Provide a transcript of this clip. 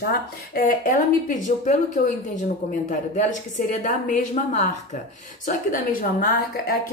Tá? Ela me pediu, pelo que eu entendi no comentário delas, que seria da mesma marca. Só que da mesma marca é aqui.